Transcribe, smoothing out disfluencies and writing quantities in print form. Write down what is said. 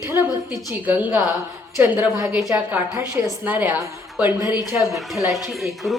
विठ्ठल भक्तीची गंगा चंद्रभागेच्या काठाशी असणाऱ्या पंढरीच्या विठ्ठलाशी एकरूप.